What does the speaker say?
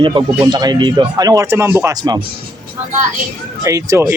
Pag pupunta kayo dito. Anong oras naman bukas, ma'am? Mga 8. 8 to.